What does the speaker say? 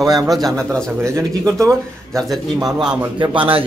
সবাই আমরা জান্নাতের আশা করি। এই জন্য কি করতে হবে, যার যার ঈমান ও আমলকে বানায়।